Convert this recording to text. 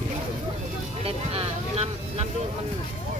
แต่น้ำเรื่องมัน